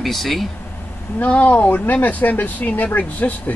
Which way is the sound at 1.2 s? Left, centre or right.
Left.